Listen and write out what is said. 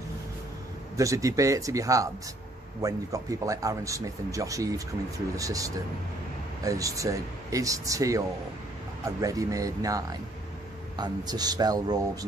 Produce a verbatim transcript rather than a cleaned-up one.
There's a debate to be had when you've got people like Aaron Smith and Josh Eaves coming through the system as to, is Tio a ready-made nine, and to spell Robes.